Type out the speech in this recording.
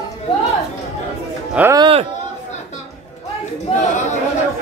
Hã?